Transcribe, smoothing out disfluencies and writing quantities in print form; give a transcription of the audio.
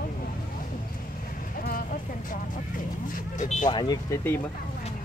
Ớt tròn tròn, ớt kiểng. Cái quả như trái tim á.